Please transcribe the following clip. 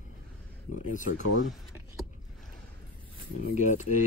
Insert card. And we got a